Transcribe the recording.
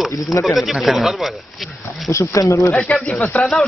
Или ты на камеру? На камеру. Нормально. Ну, чтоб камеру это. Знаешь, как пострадал.